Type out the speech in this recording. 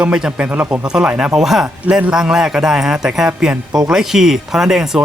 ก็ไม่จำเป็นสำหรับผมสักเท่าไหร่นะ เพราะว่าเล่นร่างแรกก็ได้ฮะ แต่แค่เปลี่ยน Progrise Key เท่านั้นเองส่วน